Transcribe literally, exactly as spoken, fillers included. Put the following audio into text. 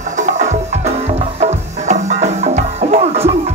One, two.